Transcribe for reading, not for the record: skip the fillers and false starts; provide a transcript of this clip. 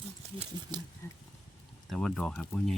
แต่ว่าดอกหักบ่ใหญ่